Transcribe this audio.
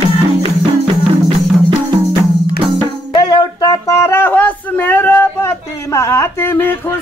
एउटा तारा होस् मेरो बत्तीमा तिमी खुसी।